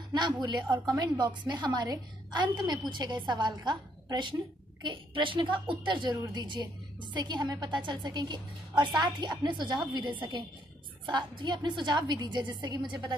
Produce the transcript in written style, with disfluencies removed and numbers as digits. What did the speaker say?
ना भूलें और कमेंट बॉक्स में हमारे अंत में पूछे गए सवाल का प्रश्न का उत्तर जरूर दीजिए, जिससे कि हमें पता चल सके कि, और साथ ही अपने सुझाव भी दे सकें, साथ ही अपने सुझाव भी दीजिए जिससे कि मुझे पता।